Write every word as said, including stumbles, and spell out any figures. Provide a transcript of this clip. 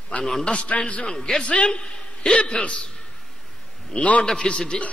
One understands him and gets him, he feels no deficit.